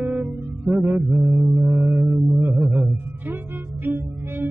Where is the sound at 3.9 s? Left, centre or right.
Right.